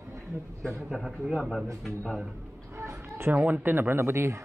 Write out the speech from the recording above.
那检查检查住院吧，那怎么办啊？这样我等了不能不的。